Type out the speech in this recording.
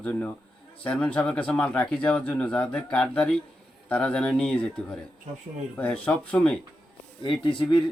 জন্য, চেয়ারম্যান সাহেবের কাছে মাল রাখি যাওয়ার জন্য, যাদের কার্ডধারী তারা যেন নিয়ে যেতে পারে সবসময় এই টিসিবির।